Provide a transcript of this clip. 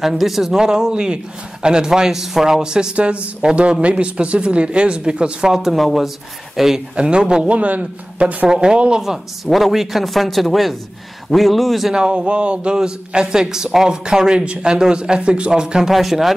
And this is not only an advice for our sisters, although maybe specifically it is because Faatimah was a noble woman, but for all of us, what are we confronted with? We lose in our world those ethics of courage and those ethics of compassion.